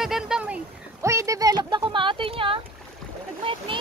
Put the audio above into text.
Ganda may. Uy, i-develop na kumaatoy niya. Nagmayat ni.